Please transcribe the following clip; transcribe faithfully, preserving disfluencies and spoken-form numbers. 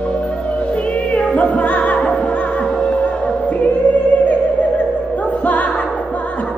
Feel the fire, feel the fire.